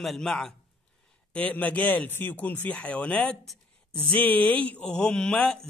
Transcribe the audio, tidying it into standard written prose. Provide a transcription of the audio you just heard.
مع مجال فيه يكون فيه حيوانات. They هم.